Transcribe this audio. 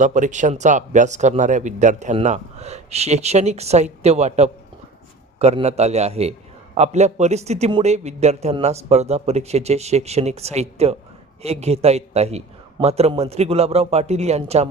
परीक्षांचा अभ्यास करणाऱ्या विद्यार्थ्यांना शैक्षणिक साहित्य वाटप करण्यात आले आहे. आपल्या परिस्थितीमुळे विद्यार्थ्यांना स्पर्धा परीक्षेचे शैक्षणिक साहित्य हे घेता येत नाही, मात्र मंत्री गुलाबराव पाटील यांच्या.